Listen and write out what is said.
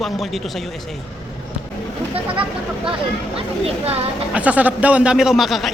Ang mall dito sa USA. Ang sasarap ng pagkain. Ano hindi ka? Ang sasarap daw, ang dami raw makakain.